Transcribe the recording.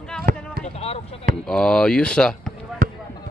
Ayos ah.